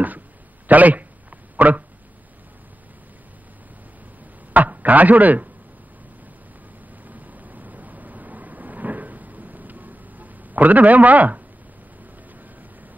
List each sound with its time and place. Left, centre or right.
0.7 s a man's voice: right
4.6 s a man's voice: right
7.1 s vehicle: right